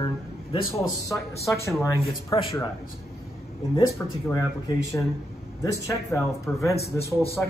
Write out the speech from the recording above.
This whole suction line gets pressurized. In this particular application, this check valve prevents this whole suction.